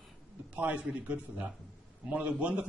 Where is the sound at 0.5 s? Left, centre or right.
Right.